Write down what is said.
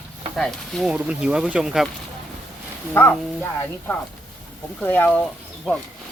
ใช่ โอ้ดูมันหิวครับผู้ชมครับ ชอบหญ้าอย่างนี้ชอบ ผมเคยเอาพวก